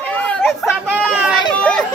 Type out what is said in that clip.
It's a boy.